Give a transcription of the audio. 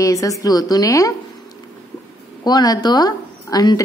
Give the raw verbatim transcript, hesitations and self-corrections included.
સસલું હતું ને કોણ હતો?